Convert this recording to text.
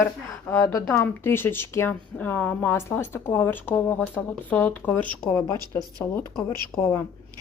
Додам трішечки масла ось такого вершкового, солодковершкове, бачите, солодковершкове.